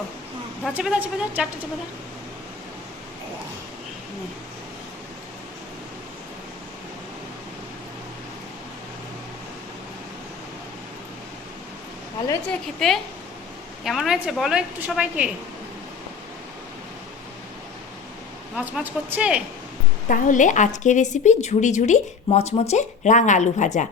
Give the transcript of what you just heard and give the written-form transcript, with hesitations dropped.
ধর, চেপে ধর, চেপে ধর, চারটে চেপে ধর। ভালো হয়েছে খেতে? কেমন হয়েছে বলো একটু সবাইকে। মচমচ করছে? তাহলে আজকের রেসিপি ঝুড়ি ঝুড়ি মচমচে রাঙা আলু ভাজা।